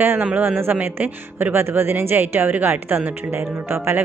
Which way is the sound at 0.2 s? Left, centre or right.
Right.